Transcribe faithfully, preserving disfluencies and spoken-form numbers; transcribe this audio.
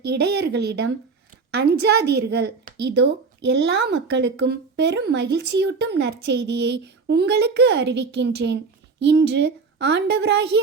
இடையர்களிடம், அஞ்சாதீர்கள், இதோ எல்லா மக்களுக்கும் பெரும் மகிழ்ச்சியூட்டும் நற்செய்தியை உங்களுக்கு அறிவிக்கின்றேன். இன்று ஆண்டவராகிய